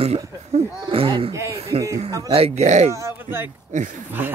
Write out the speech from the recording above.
That's gay, nigga. I was like, gay. I was like.